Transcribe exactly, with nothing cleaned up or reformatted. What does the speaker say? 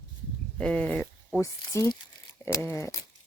Е, ось ці е,